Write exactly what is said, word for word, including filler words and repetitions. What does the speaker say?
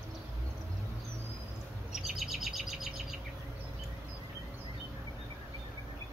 (no speech)